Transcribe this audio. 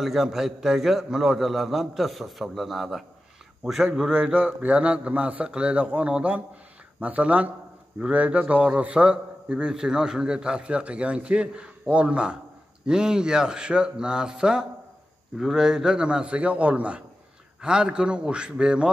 Qilgan paytdagi muolajalardan bittasi hisoblanadi. O'sha yurakda yana nimasi qiladigan odam, masalan, yurakda dorisi Ibn Sino shunday tavsiya qilganki, olma eng yaxshi narsa yurakda nimasiga olma. Har kuni o'sha bemor.